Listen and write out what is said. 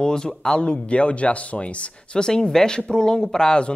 Aluguel de ações. Se você investe para o longo prazo,